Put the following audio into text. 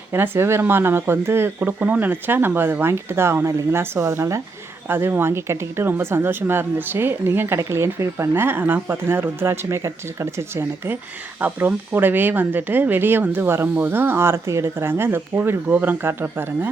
ஏன்னா சிவபெருமான் நமக்கு வந்து கொடுக்கணும்னு நினச்சா நம்ம அதை வாங்கிட்டு தான் ஆகணும் இல்லைங்களா? ஸோ அதனால் அதுவும் வாங்கி கட்டிக்கிட்டு ரொம்ப சந்தோஷமாக இருந்துச்சு. லிங்கம் கிடைக்கலையேன்னு ஃபீல் பண்ணேன். ஆனால் பார்த்தீங்கன்னா ருத்ராட்சமே கிடச்சிருச்சு எனக்கு. அப்புறம் கூடவே வந்துட்டு வெளியே வந்து வரும்போதும் ஆரத்தி எடுக்கிறாங்க. அந்த கோவில் கோபுரம் காட்டுற பாருங்க.